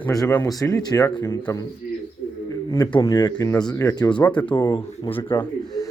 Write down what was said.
Ми живемо у селі, чи як він там, не пам'ятаю, як його звати, того мужика.